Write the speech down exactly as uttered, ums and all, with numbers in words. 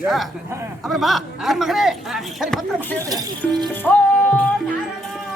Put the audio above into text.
அப்புறமா மகனே, சரி பத்திரம். ஓ.